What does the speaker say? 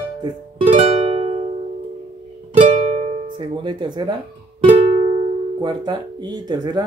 Segunda y tercera, cuarta y tercera.